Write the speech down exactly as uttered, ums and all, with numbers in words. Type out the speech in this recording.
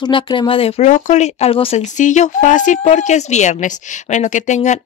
Una crema de brócoli, algo sencillo, fácil, porque es viernes. Bueno, que tengan